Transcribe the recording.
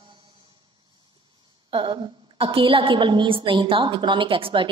अकेला केवल मीन्स नहीं था इकोनॉमिक।